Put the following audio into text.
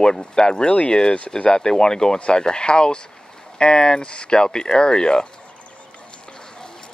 What that really is, is that they want to go inside your house and scout the area.